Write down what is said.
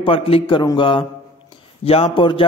पर क्लिक करूंगा। यहाँ पर।